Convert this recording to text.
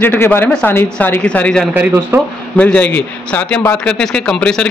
के बारे में सारी की सारी जानकारी दोस्तों मिल जाएगी। साथ ही हम बात करते हैं इसके कंप्रेसर।